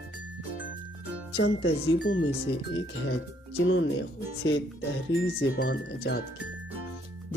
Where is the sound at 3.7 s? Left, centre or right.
Left.